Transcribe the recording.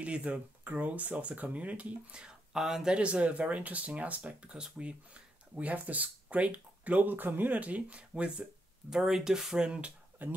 The growth of the community. And that is a very interesting aspect because we have this great global community with very different